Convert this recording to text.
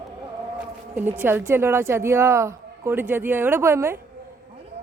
എന്നെ ചതിച്ചല്ലോടാ ചതിയാ, കൊടും ചതിയാ. എവിടെ പോയമ്മേ?